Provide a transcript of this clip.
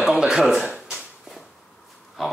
功的课程，好吗？